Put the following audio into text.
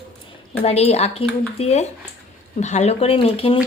এবার এই আখি গুড় দিয়ে ভালো করে মেখে।